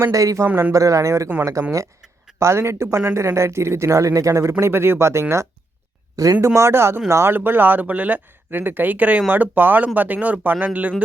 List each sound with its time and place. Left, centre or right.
0.1 s speech: right
2.4 s speech: right
4.6 s speech: right
6.4 s speech: right
7.3 s speech: right